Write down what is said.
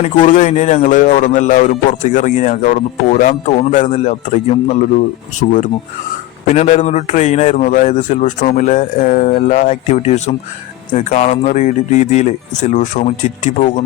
മണിക്കൂർ കഴിഞ്ഞ് ഞങ്ങൾ അവിടെ നിന്ന് എല്ലാവരും പുറത്തേക്ക് ഇറങ്ങി. ഞങ്ങൾക്ക് അവിടെ നിന്ന് പോരാൻ തോന്നുന്നുണ്ടായിരുന്നില്ല, അത്രയ്ക്കും നല്ലൊരു സുഖമായിരുന്നു. പിന്നെ ഉണ്ടായിരുന്നൊരു ട്രെയിനായിരുന്നു. അതായത് സിൽവർ സ്റ്റോമിലെ എല്ലാ ആക്ടിവിറ്റീസും കാണുന്ന രീതിയിൽ സിൽവർ സ്റ്റോം ചുറ്റി പോകുന്ന.